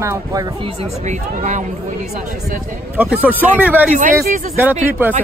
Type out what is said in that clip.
Mount by refusing to read around what he's actually said here. Okay, so show me where he says there are three persons.